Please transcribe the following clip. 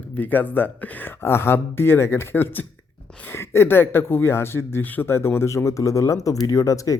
বিকাশ দা হাত দিয়ে র্যাকেট খেলছে। এটা একটা খুবই হাসির দৃশ্য, তাই তোমাদের সঙ্গে তুলে ধরলাম। তো ভিডিওটা আজকে।